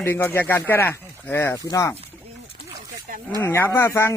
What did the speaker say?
ดึงออกจากกันกันนะ เออ พี่น้อง หยับมาฟัง